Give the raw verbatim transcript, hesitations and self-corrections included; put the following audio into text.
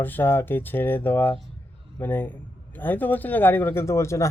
ভরসা কি ছেড়ে দেওয়া, মানে আমি তো বলছি না গাড়ি ঘোড়া, কিন্তু বলছে না।